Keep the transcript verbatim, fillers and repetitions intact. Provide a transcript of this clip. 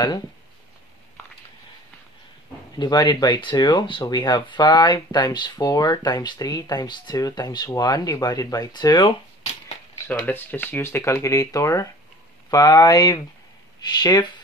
Divided by two. So we have five times four times three times two times one divided by two. So let's just use the calculator. five shift.